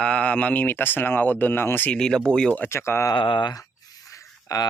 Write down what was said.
Mamimitas na lang ako doon ng sili labuyo at saka.